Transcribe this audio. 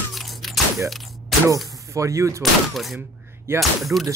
Yeah. No, for you it's working, for him. Yeah, dude, the